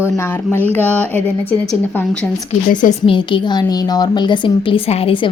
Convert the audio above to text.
నార్మల్గా ఏదైనా చిన్న చిన్న ఫంక్షన్స్కి డ్రెస్సెస్ మీదకి కానీ, నార్మల్గా సింప్లీ శారీస్.